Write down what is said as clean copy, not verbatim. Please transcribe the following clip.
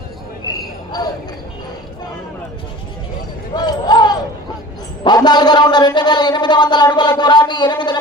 14వ round 2800 అడుగుల దూరాన్ని 8.